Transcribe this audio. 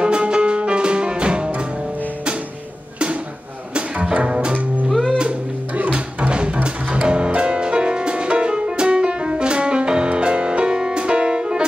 (no speech)